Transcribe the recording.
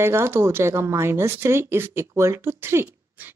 तो हो जाएगा -3 is equal to 3।